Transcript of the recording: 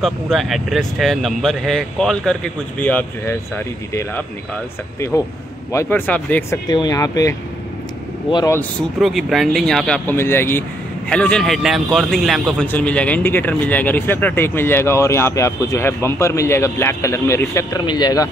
का पूरा एड्रेस है, नंबर है, कॉल करके कुछ भी आप जो है सारी डिटेल आप निकाल सकते हो। वाइपर्स आप देख सकते हो यहाँ पे। ओवरऑल सुप्रो की ब्रांडिंग यहाँ पे आपको मिल जाएगी। Halogen headlamp, cornering lamp का फंक्शन मिल जाएगा, इंडिकेटर मिल जाएगा, रिफ्लेक्टर टेक मिल जाएगा और यहाँ पे आपको जो है बम्पर मिल जाएगा ब्लैक कलर में, रिफ्लेक्टर मिल जाएगा।